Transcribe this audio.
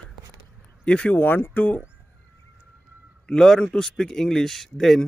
If you want to learn to speak English, then.